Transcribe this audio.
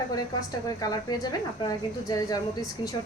করে পাঁচটা করে কালার পেয়ে যাবেন। আপনারা কিন্তু যার যার মতো স্ক্রিনশট।